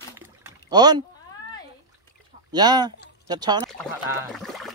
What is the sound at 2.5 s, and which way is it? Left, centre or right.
Speech, centre.